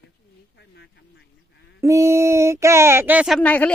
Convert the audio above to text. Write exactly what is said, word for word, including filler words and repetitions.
มีแก้แก้ช้ำในเขาเรียก